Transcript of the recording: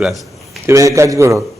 Class. তুমি এক কাজ করো।